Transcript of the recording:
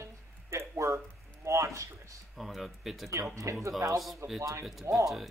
That were monstrous. Oh mein Gott, bitte kommt ein Hund raus. Bitte, bitte, bitte.